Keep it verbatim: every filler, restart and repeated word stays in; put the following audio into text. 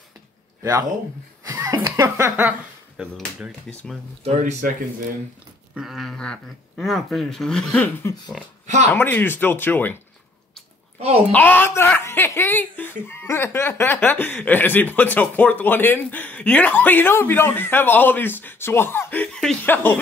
Yeah. Oh. Hello, darkness, my thirty seconds in. I'm not finished. How many are you still chewing? Oh, my. Oh, thirty! As he puts a fourth one in. You know, you know, if you don't have all of these swallow, yo.